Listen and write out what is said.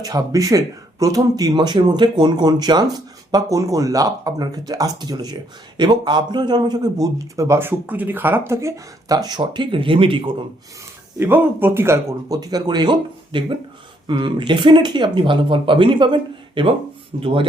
2026-এর প্রথম 3 মাসের মধ্যে কোন কোন চান্স বা কোন কোন লাভ আপনার ক্ষেত্রে আসতে চলেছে এবং আপনার জন্মছকে বুধ বা শুক্র যদি খারাপ থাকে তার সঠিক রেমেডি করুন এবং প্রতিকার করুন। প্রতিকার করে এগোন, দেখবেন ডেফিনেটলি আপনি ভালো ফল পাবেনই পাবেন এবং 2000।